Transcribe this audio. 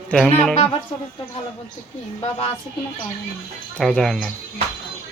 তো এখন মনে না, বাবার চরিত্র ভালো বলতে কি, বাবা আছে কিনা তাও জানি না। তাও জানেন না।